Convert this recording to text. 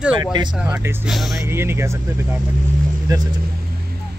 Test, हाँ tasty था, मैं ये नहीं कह सकते बेकार था, इधर से चलो।